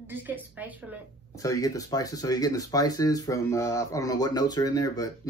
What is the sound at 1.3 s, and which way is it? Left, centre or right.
Speech, centre.